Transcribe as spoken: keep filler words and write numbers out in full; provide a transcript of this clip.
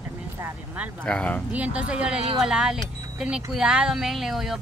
También estaba bien mal, va. Ajá. Y entonces yo le digo a la Ale, ten cuidado, men, le digo yo.